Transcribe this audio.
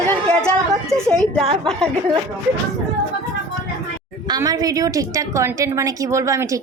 কেচাল করছে সেই পাগলা। আমার ভিডিও ঠিকঠাক কন্টেন্ট মানে কি বলবো, আমি ঠিক।